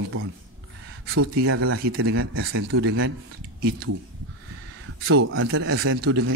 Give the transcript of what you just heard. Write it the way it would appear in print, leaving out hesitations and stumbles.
Compound. So tinggalkanlah kita dengan SN2 dengan E2. So antara SN2 dengan